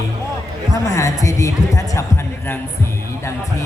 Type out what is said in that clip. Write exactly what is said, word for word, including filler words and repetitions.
พระมหาเจดีย์พุทธฉัพพรรณรังสีดังที่